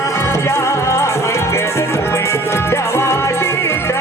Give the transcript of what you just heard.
या मंगलमयी. द्यावाशी.